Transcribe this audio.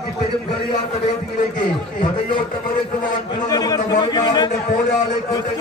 പെരും കളിയാട്ട വേദിയിലേക്ക് പടയോട്ടമൊരുക്കുവാൻ വന്ന വയനാടിന്റെ പോരാളി.